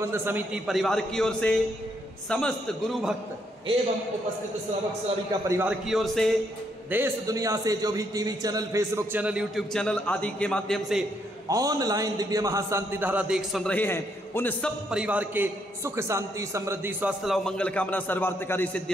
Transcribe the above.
समिति परिवार की ओर से, समस्त गुरु भक्त एवं उपस्थित श्रावक श्राविका परिवार की ओर से, देश दुनिया से जो भी TV channel, Facebook channel, YouTube channel आदि के माध्यम से ऑनलाइन दिव्य महाशांति धारा देख सुन रहे हैं, उन सब परिवार के सुख शांति समृद्धि स्वास्थ्य लाभ मंगल कामना सर्वार्थकारी सिद्धि।